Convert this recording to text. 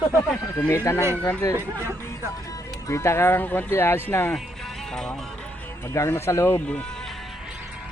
Kumita ng konti. Kita ka ng konti, ayos na. Parang magang na sa loob.